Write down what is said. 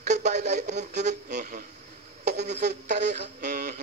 Kër Baay Laay amul géwél. Waxuñu fa tariixa.